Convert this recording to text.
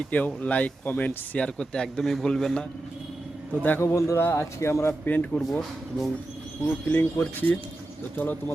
কেউ like comment share করতে একদমই ভুলবেন না। তো দেখো বন্ধুরা, আজকে আমরা পেন্ট করব এবং পুরো ক্লিন করছি। তো চলো তোমার।